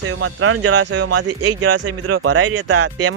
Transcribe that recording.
ત્રણ જળાશયોમાંથી એક જળાશય મિત્રો ભરાઈ રહેતા તેમાં.